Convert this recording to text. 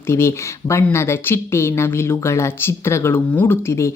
ಬಣ್ಣದ ಚಿಟ್ಟೆ ನವಿಲುಗಳ ಚಿತ್ರಗಳು ಮೂಡುತ್ತಿದೆ.